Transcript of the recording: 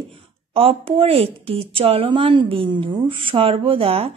অপর একটি চলমান বিন্দু সর্বদা।